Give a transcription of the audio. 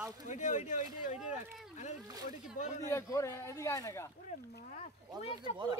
ওইটা ওইটা ওইটা ওইটা রাখ। আরে ওইটা কি বড়? ওইদিকে ঘরে এদিকে আয় না গা। ওরে মা, ওই একটা।